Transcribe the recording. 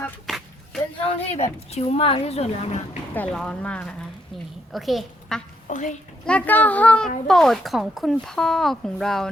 เป็นห้องที่แบบชิลมากที่สุดแล้วนะ แต่ร้อนมากนะคะนี่ โอเคไป โอเค แล้วก็ห้องโปรดของคุณพ่อของเรา